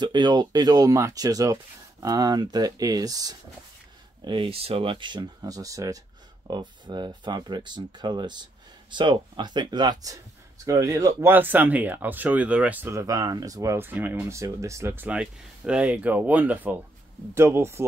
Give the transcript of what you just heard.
It all matches up, and there is a selection, as I said, of fabrics and colours. So I think that's a good idea. Look, whilst I'm here, I'll show you the rest of the van as well, so you might want to see what this looks like. There you go, wonderful double floor.